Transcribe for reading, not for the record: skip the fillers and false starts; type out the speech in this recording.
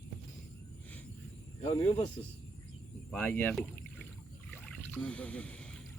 এখন নিয়ম পাচ্ছিস? ভাই।